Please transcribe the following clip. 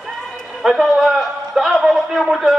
Hij zal de aanval opnieuw moeten.